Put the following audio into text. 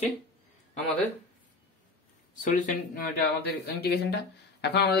আমাদের সলিউশন, এটা আমাদের ইন্টিগ্রেশনটা। এখন আমাদের।